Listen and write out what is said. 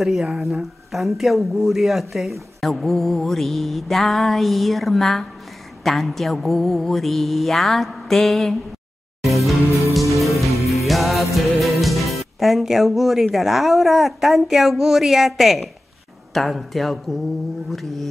Adriana, tanti auguri a te. Auguri da Irma, tanti auguri a te. Auguri a te. Tanti auguri da Laura, tanti auguri a te. Tanti auguri.